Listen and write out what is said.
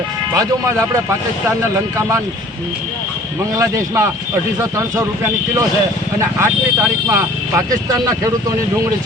બાજુમાં જ આપણે પાકિસ્તાનના લંકામાં, બાંગ્લાદેશમાં 250-300 રૂપિયાની કિલો છે અને આજની તારીખમાં પાકિસ્તાનના ખેડૂતોની ડુંગળી.